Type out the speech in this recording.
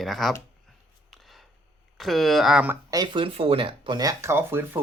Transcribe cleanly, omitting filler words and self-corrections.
นะครับ คือไอ้ฟื้นฟูเนี่ย ตัวเนี้ยคำว่าฟื้นฟู